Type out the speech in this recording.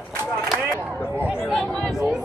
The ball.